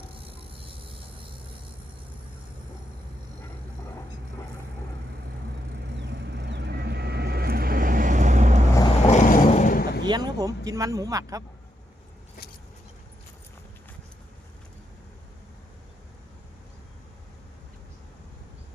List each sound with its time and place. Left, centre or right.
0.2 s insect: right
6.0 s vehicle: right
9.0 s vehicle: left
10.1 s speech: centre